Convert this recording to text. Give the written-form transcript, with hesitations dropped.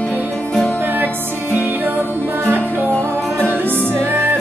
In the backseat of my car.